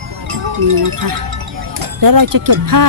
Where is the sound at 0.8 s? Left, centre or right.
Right.